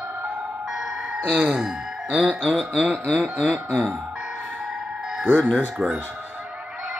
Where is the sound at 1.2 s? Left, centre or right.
Right.